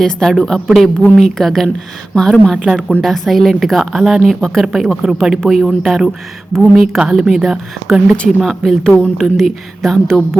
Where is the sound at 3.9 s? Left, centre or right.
Centre.